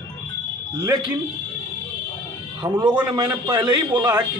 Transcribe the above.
लेकिन हम लोगों ने, मैंने पहले ही बोला है कि।